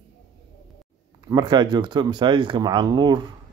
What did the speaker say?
Markaad joogto masaajidka Macalin Nuur.